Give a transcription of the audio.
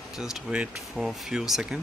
Just wait for a few seconds.